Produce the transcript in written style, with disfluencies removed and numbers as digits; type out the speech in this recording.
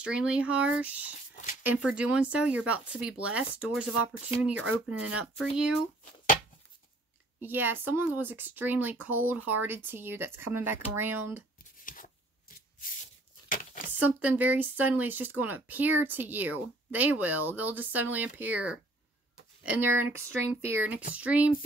Extremely harsh. And for doing so, you're about to be blessed. Doors of opportunity are opening up for you. Yeah, someone was extremely cold-hearted to you that's coming back around. Something very suddenly is just going to appear to you. They will. They'll just suddenly appear. And they're in extreme fear. An extreme